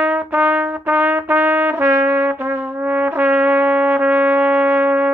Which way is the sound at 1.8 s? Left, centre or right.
Right.